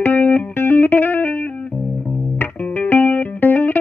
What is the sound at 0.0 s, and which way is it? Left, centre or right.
Music, left.